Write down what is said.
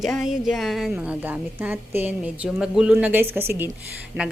Tayo dyan, mga gamit natin. Medyo magulo na guys kasi.